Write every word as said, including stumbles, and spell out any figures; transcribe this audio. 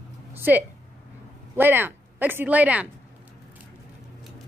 Sit. Lay down. Lexi, lay down.